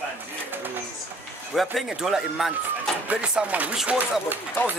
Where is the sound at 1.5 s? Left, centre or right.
Centre.